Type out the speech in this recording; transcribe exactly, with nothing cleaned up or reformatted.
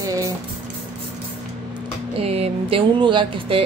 Eh, eh, de un lugar que esté.